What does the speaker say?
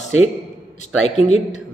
Striking it.